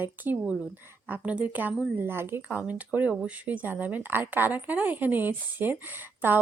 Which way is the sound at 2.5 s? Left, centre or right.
Right.